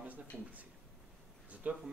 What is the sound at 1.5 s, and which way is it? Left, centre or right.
Speech, right.